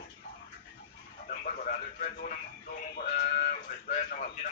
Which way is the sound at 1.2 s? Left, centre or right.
Left.